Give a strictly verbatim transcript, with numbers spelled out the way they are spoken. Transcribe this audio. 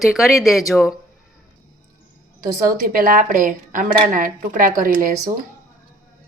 કરી દેજો. તો સૌથી પહેલાં આપણે આમળાના ટુકડા કરી લેશું.